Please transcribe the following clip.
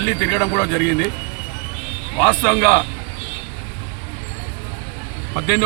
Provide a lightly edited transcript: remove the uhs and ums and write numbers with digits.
తిరగడం కూడా జరిగింది. వాస్తవంగా 18